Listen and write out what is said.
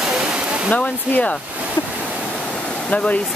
No one's here. Nobody's